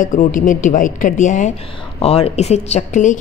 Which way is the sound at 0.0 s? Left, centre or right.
Left.